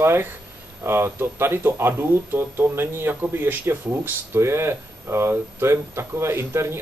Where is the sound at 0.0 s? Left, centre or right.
Right.